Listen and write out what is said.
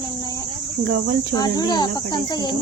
గవ్వలు చూడండి ఎలా పడేశారో.